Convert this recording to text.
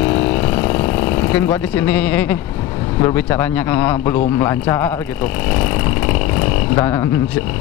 Mungkin gua di sini berbicaranya belum lancar gitu, dan.